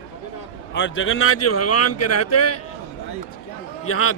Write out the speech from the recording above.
और जगन्नाथ जी भगवान के रहते यहाँ।